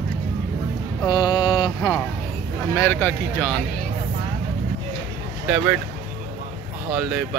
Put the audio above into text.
हाँ, अमेरिका की जान, डेविड हॉले।